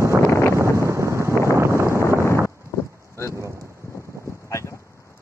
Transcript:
طيب. حجرة.